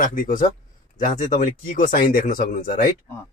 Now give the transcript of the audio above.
राखिदिएको छ, जहाँ चाहिँ तपाईँले कीको साइन देख्न सक्नुहुन्छ, राइट?